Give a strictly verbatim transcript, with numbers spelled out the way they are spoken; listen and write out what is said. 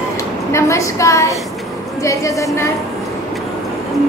ନମସ୍କାର, ଜୟ ଜଗନ୍ନାଥ।